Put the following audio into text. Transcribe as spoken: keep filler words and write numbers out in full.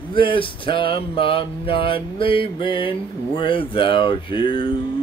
This time I'm not leaving without you.